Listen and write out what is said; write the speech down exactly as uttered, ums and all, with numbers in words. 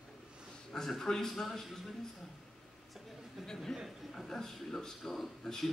I said, Pearl, you smell that? She goes, what is that? I, that's straight up skunk. And she